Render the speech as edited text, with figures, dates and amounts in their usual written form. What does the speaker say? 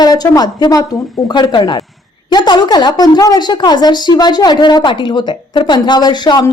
माध्यमातून उघड करणार. या तालुक्याला 15 वर्ष खासदार शिवाजी आढळराव पाटील होते, तर 15 वर्ष आमदार.